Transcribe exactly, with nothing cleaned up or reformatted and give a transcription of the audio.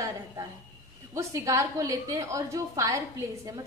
रहता है। वो सिगार को लेते हैं और जो फायर प्लेस है।